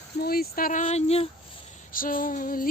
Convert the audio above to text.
Мої старання, що.